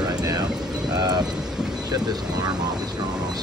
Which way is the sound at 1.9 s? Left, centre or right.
Right.